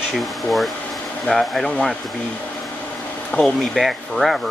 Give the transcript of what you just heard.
Shooting for it. I don't want it to be hold me back forever.